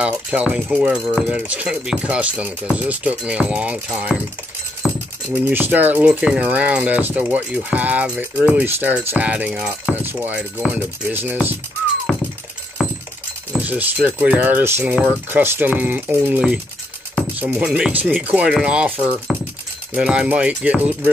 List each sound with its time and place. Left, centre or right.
0.0 s speech: centre
4.8 s keys jangling: centre
5.3 s speech: right
6.0 s speech: centre
12.1 s music: centre
12.8 s a sound: centre
13.6 s keys jangling: centre
14.0 s speech: centre
17.4 s speech: centre
19.3 s a sound: centre
19.9 s speech: centre